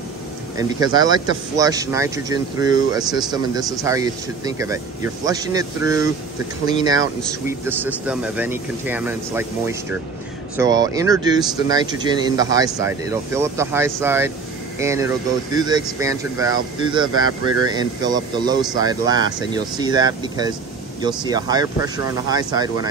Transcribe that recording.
And because I like to flush nitrogen through a system, and this is how you should think of it. You're flushing it through to clean out and sweep the system of any contaminants like moisture. So I'll introduce the nitrogen in the high side. It'll fill up the high side, and it'll go through the expansion valve, through the evaporator, and fill up the low side last. And you'll see that because you'll see a higher pressure on the high side when I